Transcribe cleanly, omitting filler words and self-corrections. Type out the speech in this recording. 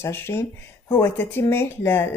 20 هو تتمة.